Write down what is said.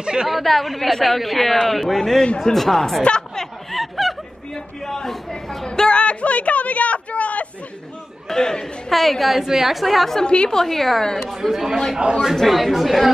Oh, that would be so cute. Went in tonight. Stop it. They're actually coming after us. Hey guys, we actually have some people here.